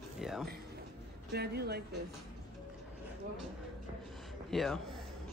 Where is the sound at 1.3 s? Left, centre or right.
Right.